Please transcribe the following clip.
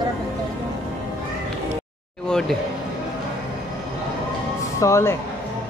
Wood. Sole.